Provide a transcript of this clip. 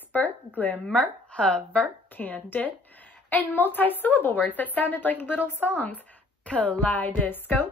Whisper, glimmer, hover, candid, and multi-syllable words that sounded like little songs. Kaleidoscope.